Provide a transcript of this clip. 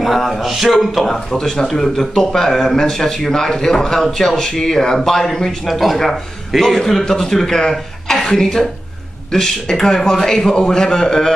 Ja. Zo'n top. Ja, dat is natuurlijk de top, hè. Manchester United, heel veel geld, Chelsea, Bayern München natuurlijk. Oh, dat is natuurlijk echt genieten. Dus ik kan je gewoon even over hebben.